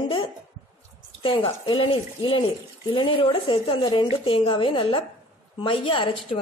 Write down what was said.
2 தேங்காய் இளநீரோடு சேர்த்து அந்த 2 தேங்காவையும் நல்லா மைய அரைச்சிட்டு.